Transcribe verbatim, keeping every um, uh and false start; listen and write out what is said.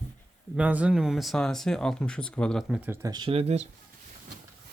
Mənzilin ümumi sahəsi altmış üç kvadrat metr təşkil edir.